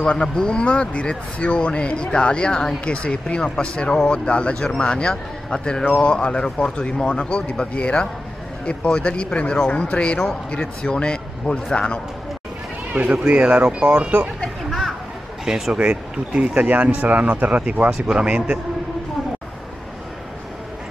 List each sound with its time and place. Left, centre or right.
0.0 s speech: centre
5.9 s speech: left
12.9 s speech: right
15.4 s speech: centre
15.8 s speech: right